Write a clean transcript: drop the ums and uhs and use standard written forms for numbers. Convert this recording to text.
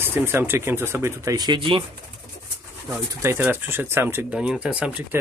Z tym samczykiem, co sobie tutaj siedzi. No i tutaj teraz przyszedł samczyk do niej. No ten samczyk też.